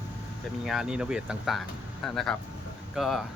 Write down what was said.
จะมีงาน renovate ต่างๆนะครับ ก็